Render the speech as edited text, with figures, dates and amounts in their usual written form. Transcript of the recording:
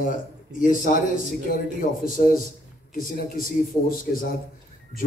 ये सारे security officers किसी न किसी फोर्स के साथ।